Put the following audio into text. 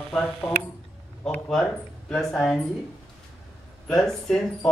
First form of verb plus ing plus since.